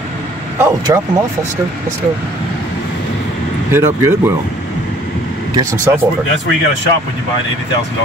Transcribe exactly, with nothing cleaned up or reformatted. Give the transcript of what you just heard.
Oh, drop them off. Let's go. Let's go. Hit up Goodwill. Get some subwoofer. That's where, that's where you got to shop when you buy an eighty thousand dollars.